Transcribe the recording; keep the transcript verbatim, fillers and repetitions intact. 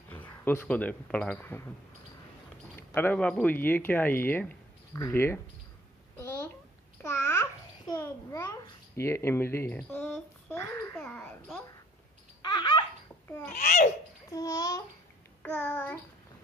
उसको देखो पढ़ाकू को। अरे बाबू ये क्या है? ये ये ये इमली है।